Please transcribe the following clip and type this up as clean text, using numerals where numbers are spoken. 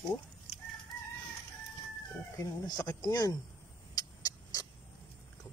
Oh. Okay na, sakit niyan.